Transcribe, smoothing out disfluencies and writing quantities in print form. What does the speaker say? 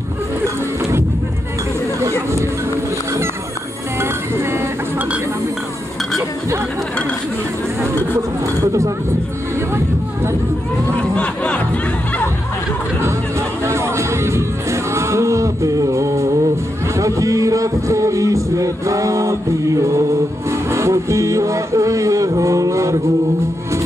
Natírat celý svět na bílo, motýla i jeho larvu.